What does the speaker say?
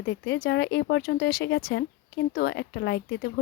দেখতে যারা এই পর্যন্ত এসে গেছেন কিন্তু একটা লাইক দিতে।